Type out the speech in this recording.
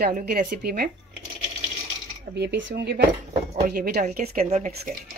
डालूंगी रेसिपी में। अब ये पीसूंगी मैं और ये भी डाल के इसके अंदर मिक्स करेंगे।